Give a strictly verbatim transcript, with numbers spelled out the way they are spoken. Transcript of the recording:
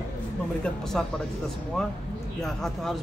Memberikan pesan pada kita semua, ya harus.